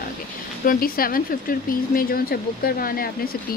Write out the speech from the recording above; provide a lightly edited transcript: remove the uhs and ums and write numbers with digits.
आगे 2750 रुपीज़ में जो उनसे बुक करवाना है आपने स्क्रीन।